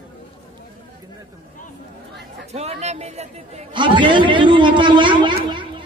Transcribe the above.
अब खेल शुरू होता हुआ।